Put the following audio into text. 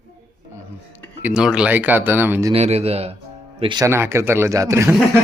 ಇದು ನೋಡ್ರಿ, ಲೈಕ್ ಆತ ನಮ್ಮ ಇಂಜಿನಿಯರ್ ಇದು ರಿಕ್ಷಾನ ಹಾಕಿರ್ತಾರಲ್ಲ ಜಾತ್ರೆ.